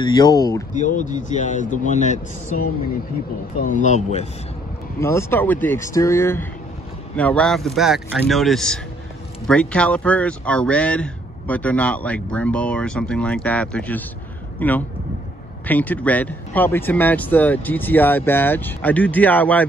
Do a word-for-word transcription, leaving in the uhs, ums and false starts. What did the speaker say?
The old, the old G T I is the one that so many people fell in love with. Now let's start with the exterior. Now right off the back, I notice brake calipers are red, but they're not like Brembo or something like that. They're just, you know, painted red, probably to match the G T I badge. I do D I Y.